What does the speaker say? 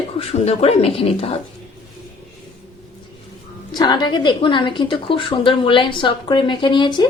খুব সুন্দর করে মেখে নিতে হবে। ছানাটাকে দেখুন আমি কিন্তু খুব সুন্দর মোলায়েম সফট করে মেখে নিয়েছি।